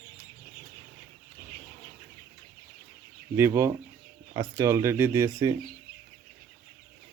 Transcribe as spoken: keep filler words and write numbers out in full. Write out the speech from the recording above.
দিব। আজকে অলরেডি দিয়েছি।